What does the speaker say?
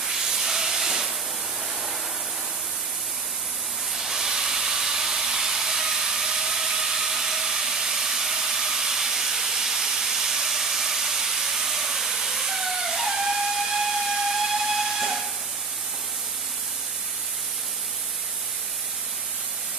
(no speech)